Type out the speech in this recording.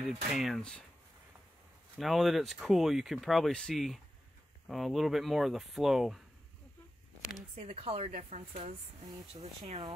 Pans. Now that it's cool, you can probably see a little bit more of the flow. You can see the color differences in each of the channels.